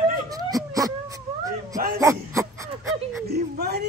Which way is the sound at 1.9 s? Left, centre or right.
Centre.